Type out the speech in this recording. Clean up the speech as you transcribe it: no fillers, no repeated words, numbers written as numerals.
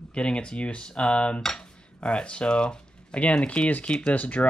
getting its use. All right, so again, the key is to keep this dry.